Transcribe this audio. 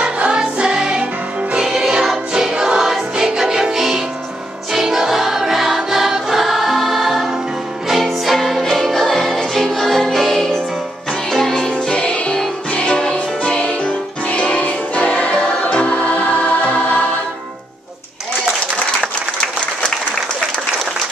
Horse sleigh. Giddy up, jingle horse, pick up your feet. Jingle around the clock. Mix and mingle and a jingle and beat. Jing, jing, jing, jing, jingle rock. Okay.